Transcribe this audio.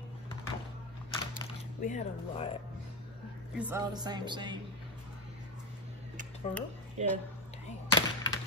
We had a lot. It's all the same shade. For real? Yeah. Dang.